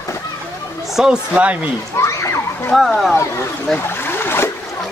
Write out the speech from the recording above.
So slimy.